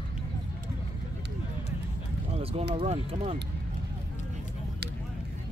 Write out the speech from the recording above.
Come on, let's go on a run. Come on.